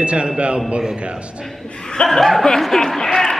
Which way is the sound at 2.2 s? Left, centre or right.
Centre.